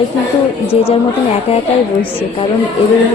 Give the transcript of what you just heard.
কিন্তু যে যার মতন একা একাই বসছে, কারণ এদের।